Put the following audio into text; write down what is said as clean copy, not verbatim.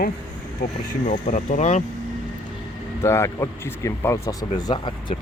Poprosimy operatora. Tak, odciskiem palca sobie zaakceptujemy.